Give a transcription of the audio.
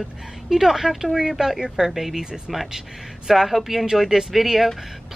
You don't have to worry about your fur babies as much. So I hope you enjoyed this video.